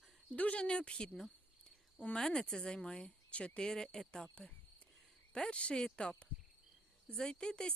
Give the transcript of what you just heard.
Дуже необхідно. У мене це займає 4 етапи. Перший етап — зайти десь.